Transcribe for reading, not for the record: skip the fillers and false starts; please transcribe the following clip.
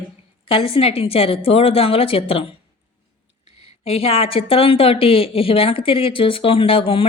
కలిసి నటించారు తోడు దొంగలు చిత్రం. ఇక ఆ చిత్రంతో ఇక వెనక తిరిగి చూసుకోకుండా గుమ్మడి.